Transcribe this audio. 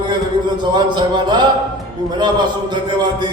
रवींद्र चव्हाण साहेबांना मी मनापासून धन्यवाद.